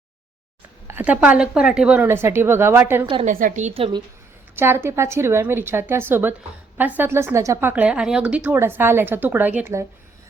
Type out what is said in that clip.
आता पालक पराठे बनवण्यासाठी बघा, वाटण करण्यासाठी इथं मी 4 ते 5 हिरव्या मिरच्या, त्यासोबत 5-7 लसणाच्या पाकळ्या आणि अगदी थोडासा आल्याचा तुकडा घेतला आहे.